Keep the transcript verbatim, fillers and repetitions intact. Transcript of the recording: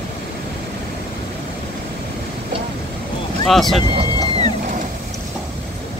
Ah, c'est.